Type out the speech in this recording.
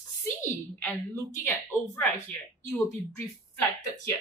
Seeing and looking at over right here, it will be reflected here.